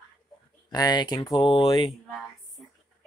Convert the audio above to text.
Hi, Kingkoy.